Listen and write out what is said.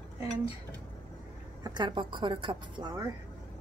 And I've got about quarter cup of flour.